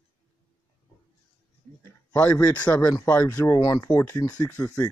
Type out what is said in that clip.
587-501-1466.